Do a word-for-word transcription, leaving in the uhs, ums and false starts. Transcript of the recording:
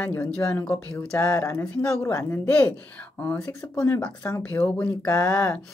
연주하는 거 배우자라는 생각으로 왔는데 어, 색소폰을 막상 배워보니까.